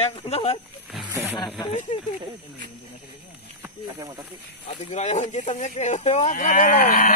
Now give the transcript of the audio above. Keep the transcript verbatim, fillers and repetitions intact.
Atuh geura kita nya ke.